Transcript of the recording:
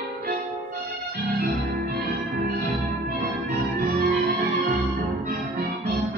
(no speech)